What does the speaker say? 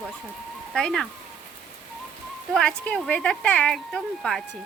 বসন্ত, তাই না? তো আজকে ওয়েদারটা একদম বাজে।